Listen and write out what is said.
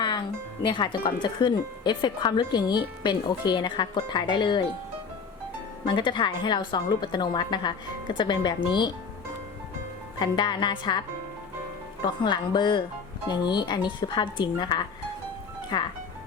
างเนี่ยค่ะจนกว่ามันจะขึ้นเอฟเฟกต์ความลึกอย่างนี้เป็นโอเคนะคะ กดถ่ายได้เลย มันก็จะถ่ายให้เราสองรูปอัตโนมัตินะคะ ก็จะเป็นแบบนี้ แพนด้าหน้าชัด ตัวข้างหลังเบลอร์อย่างนี้อันนี้คือภาพจริงนะคะ ค่ะ